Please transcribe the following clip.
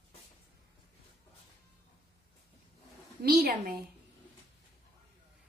Mírame.